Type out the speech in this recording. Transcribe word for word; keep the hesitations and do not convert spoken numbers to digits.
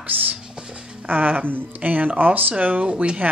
Um, and also we have